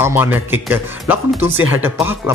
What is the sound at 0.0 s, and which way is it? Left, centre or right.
Speech, centre.